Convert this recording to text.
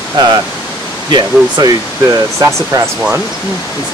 Yeah, well, so the sassafras one is